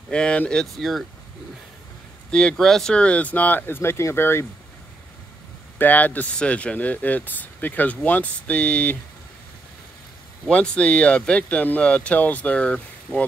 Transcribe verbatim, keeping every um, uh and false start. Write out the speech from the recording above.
And it's your, the aggressor is not, is making a very bad decision. It, it's because once the, once the uh, victim uh, tells their, well,